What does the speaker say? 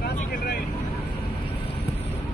कहाँ से खेल रहा है?